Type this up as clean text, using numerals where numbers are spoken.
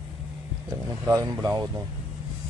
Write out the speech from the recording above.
مینوں پھڑا، ایہنوں بناؤ اودوں۔